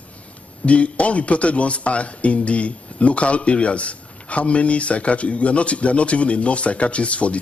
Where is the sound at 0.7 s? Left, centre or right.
Left.